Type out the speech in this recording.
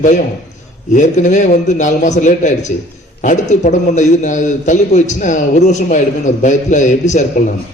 பயம். ஏற்கனவே வந்து 4 மாதம் லேட் ஆயிடுச்சு. அடுத்து படம் பண்ண இது தள்ளி போயிடுச்சுன்னா ஒரு வருஷம் ஆயிடுமேன்னு ஒரு பயத்தில் எப்படி சார் பண்ணலாம்.